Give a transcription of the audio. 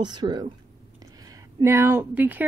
Through. Now be careful.